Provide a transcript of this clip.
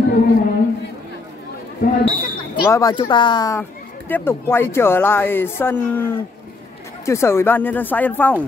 Vâng, và chúng ta tiếp tục quay trở lại sân trụ sở Ủy ban nhân dân xã Yên Phong.